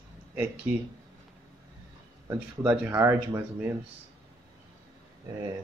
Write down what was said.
É que na dificuldade hard, mais ou menos,